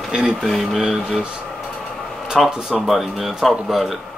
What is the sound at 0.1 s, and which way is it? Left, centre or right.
Speech, centre.